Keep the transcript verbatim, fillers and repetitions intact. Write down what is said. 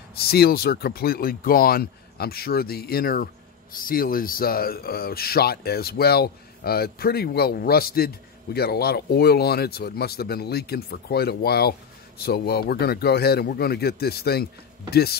Seals are completely gone. I'm sure the inner seal is uh, uh, shot as well. Uh, pretty well rusted. We got a lot of oil on it, so it must have been leaking for quite a while. So uh, we're gonna go ahead and we're gonna get this thing dis.